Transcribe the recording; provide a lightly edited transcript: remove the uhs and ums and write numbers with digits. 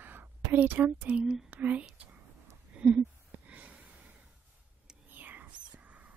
Pretty tempting, right? Yes.